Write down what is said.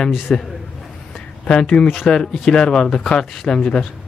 İşlemcisi. Pentium 3'ler, 2'ler vardı. Kart işlemciler.